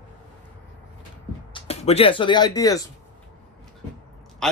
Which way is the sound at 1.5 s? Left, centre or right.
Centre.